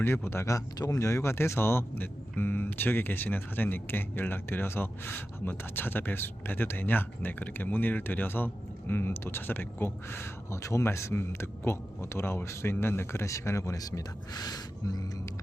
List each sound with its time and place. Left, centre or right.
0.0 s speech: left
0.9 s speech: left
11.1 s speech: left
13.2 s speech: left